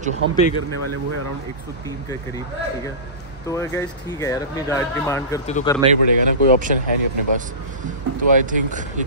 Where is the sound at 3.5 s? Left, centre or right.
Centre.